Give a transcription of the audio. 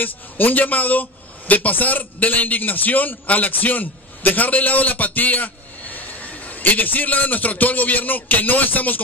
Un llamado de pasar de la indignación a la acción, dejar de lado la apatía y decirle a nuestro actual gobierno que no estamos.